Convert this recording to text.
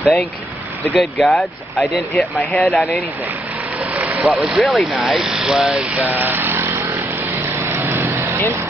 Thank the good gods I didn't hit my head on anything. What was really nice was